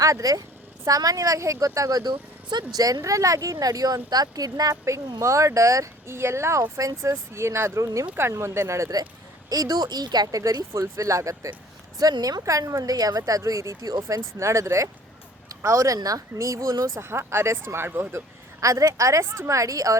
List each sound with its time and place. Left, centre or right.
0.0 s speech: right
5.2 s speech: right
9.5 s speech: right
11.9 s speech: right
12.4 s speech: right
17.0 s speech: right
18.6 s speech: right